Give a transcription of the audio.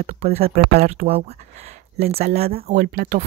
Tú puedes preparar tu agua, la ensalada o el plato.